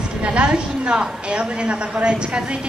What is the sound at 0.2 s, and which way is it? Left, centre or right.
A woman's voice, right.